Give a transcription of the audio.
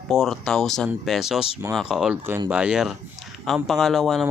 4,000 pesos, mga ka-old coin buyer. Ang pangalawa naman